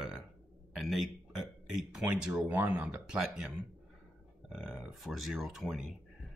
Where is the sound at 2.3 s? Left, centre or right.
Right.